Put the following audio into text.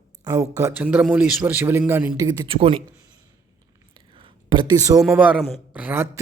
ఆ ఒక్క చంద్రమౌళీశ్వర శివలింగాన్ని ఇంటికి తెచ్చుకొని ప్రతి సోమవారము రాత్రి.